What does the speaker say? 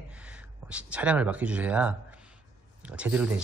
차량을 맡겨주셔야 제대로 된.